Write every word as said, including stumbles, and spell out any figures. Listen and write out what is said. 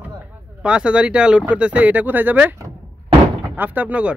পাঁচ হাজার ইটা লোড করতেছে। এটা কোথায় যাবে? আফতাবনগর।